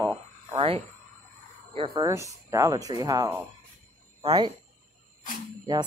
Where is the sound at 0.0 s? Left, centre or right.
Centre.